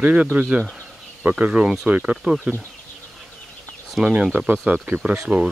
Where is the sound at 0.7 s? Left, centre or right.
Right.